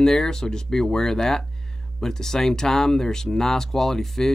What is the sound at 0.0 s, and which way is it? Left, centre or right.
Speech, centre.